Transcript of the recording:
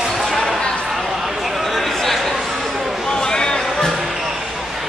30 seconds.